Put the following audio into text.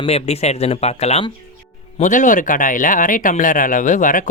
எப்படி செய்கிறதுன்னு பார்க்கலாம். முதல் ஒரு கடாயில் அரை டம்ளர் அளவு வர